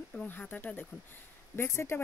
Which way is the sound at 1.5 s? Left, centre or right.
Left.